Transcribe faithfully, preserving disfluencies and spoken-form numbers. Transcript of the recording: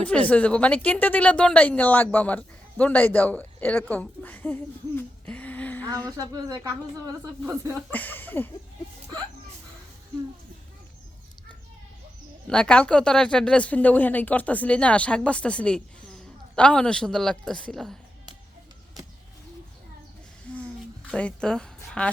Confuse হয়ে যাবো, মানে কিনতে দিলে দন্ডাই লাগবে আমার, দন্ডাই দাও এরকম। আমার সব কাগজ। না কালকেও তোরা একটা ড্রেস পিনতে ওখানে করতেছিলি না, শাক বাঁচতেছিলি, তখনও সুন্দর লাগতেছিল। তাই তো।